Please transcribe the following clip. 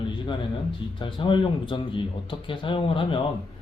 이 시간에는 디지털 생활용 무전기 어떻게 사용을 하면